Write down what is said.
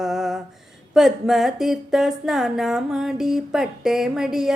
ಪದ್ಮತೀರ್ಥ ಸ್ನಾನ ಮಾಡಿ ಪಟ್ಟೆ ಮಡಿಯ.